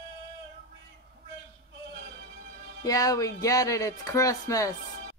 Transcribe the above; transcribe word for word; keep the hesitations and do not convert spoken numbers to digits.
Yeah, we get it, it's Christmas.